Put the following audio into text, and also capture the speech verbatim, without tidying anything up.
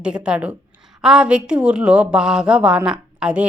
దిగుతాడు. ఆ వ్యక్తి ఊర్లో బాగా వాన. అదే.